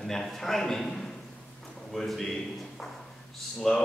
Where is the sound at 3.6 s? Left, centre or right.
Centre.